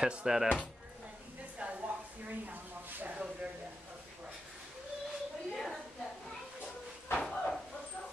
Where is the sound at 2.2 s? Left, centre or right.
Right.